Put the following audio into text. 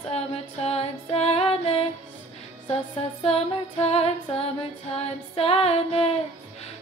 Summertime sadness. Summertime, summertime sadness.